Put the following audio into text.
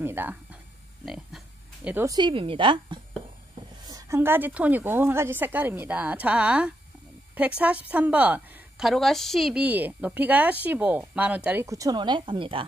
네, 얘도 수입입니다. 한 가지 톤이고 한 가지 색깔입니다. 자, 143번 가로가 12, 높이가 15, 만원짜리 9,000원에 갑니다.